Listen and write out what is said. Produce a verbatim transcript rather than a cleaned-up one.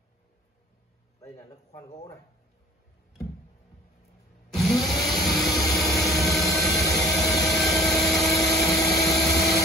Đây là lớp khoan gỗ này.